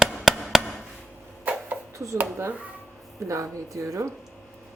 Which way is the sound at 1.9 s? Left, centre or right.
Right.